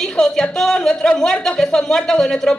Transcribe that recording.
Hijos y a todos nuestros muertos que son muertos de nuestro